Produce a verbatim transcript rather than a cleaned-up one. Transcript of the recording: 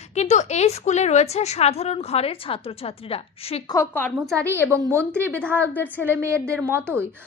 কিন্তু এই স্কুলে রয়েছে সাধারণ ঘরের ছাত্রছাত্রীরা। শিক্ষক, কর্মচারী এবং মন্ত্রী বিধায়কদের ছেলে মেয়েদের মতোই।